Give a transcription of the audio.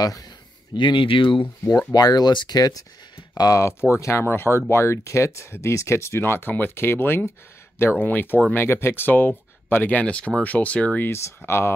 Uniview wireless kit, 4-camera hardwired kit. These kits do not come with cabling. They're only 4 megapixel, but again, it's commercial series.